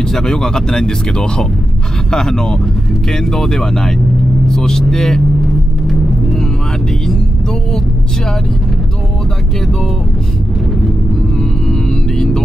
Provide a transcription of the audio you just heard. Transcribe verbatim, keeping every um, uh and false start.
道だかよく分かってないんですけど、あの県道ではない。そして、まあ林道っちゃ林道だけど、うーん、林道。